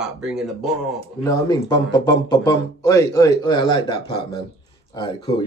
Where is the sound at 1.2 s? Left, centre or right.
Centre.